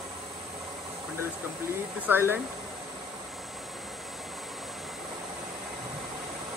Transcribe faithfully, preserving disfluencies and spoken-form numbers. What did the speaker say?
Spindle is completely silent.